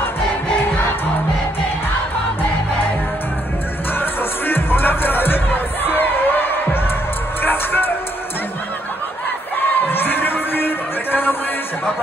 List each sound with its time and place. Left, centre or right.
3.9 s music: left
9.8 s music: left